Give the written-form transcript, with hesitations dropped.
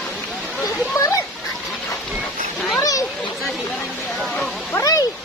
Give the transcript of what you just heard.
Mare! Mare! Mare!